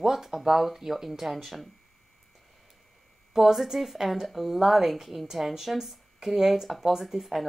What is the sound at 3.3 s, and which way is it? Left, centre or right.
A woman's voice, centre.